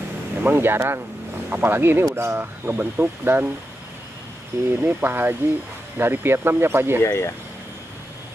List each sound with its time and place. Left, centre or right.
0.4 s speech: right
4.5 s speech: right
7.0 s speech: left